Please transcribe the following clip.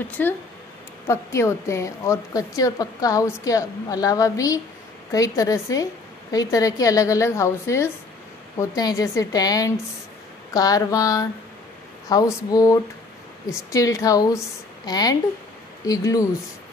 कुछ पक्के होते हैं। और कच्चे और पक्का हाउस के अलावा भी कई तरह के अलग अलग हाउसेस होते हैं, जैसे tents, caravan, house boat, stilt house and igloos.